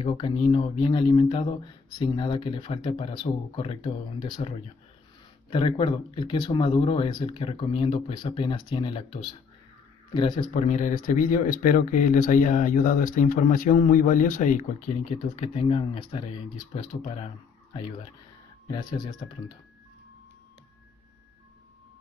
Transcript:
Canino bien alimentado, sin nada que le falte para su correcto desarrollo. Te recuerdo, el queso maduro es el que recomiendo, pues apenas tiene lactosa. Gracias por mirar este vídeo, espero que les haya ayudado esta información muy valiosa y cualquier inquietud que tengan estaré dispuesto para ayudar. Gracias y hasta pronto.